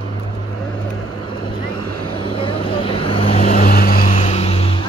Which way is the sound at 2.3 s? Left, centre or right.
Centre.